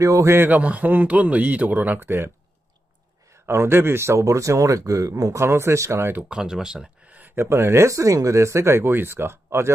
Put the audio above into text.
良平がまあほとんどいいところなくて、デビューしたボルチン・オレック、もう可能性しかないと感じましたね。やっぱね、レスリングで世界5位ですか。アジア